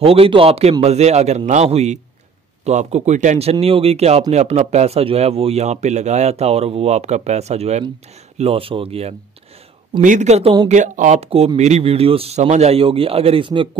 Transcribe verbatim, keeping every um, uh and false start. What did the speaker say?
हो गई तो आपके मज़े, अगर ना हुई तो आपको कोई टेंशन नहीं होगी कि आपने अपना पैसा जो है वो यहाँ पे लगाया था और वो आपका पैसा जो है लॉस हो गया। उम्मीद करता हूँ कि आपको मेरी वीडियो समझ आई होगी। अगर इसमें।